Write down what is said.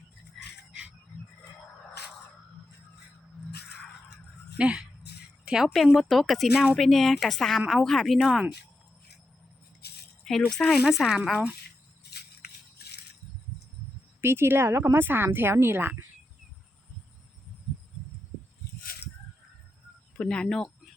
เนี่ย แถวเป่งบ่ตกก็สิเน่าไปแหน่ ก็สามเอาค่ะพี่น้อง ให้ลูกชายมาสามเอา ปีที่แล้วลาวก็มาสามแถวนี่ล่ะ พุ้นน่ะนก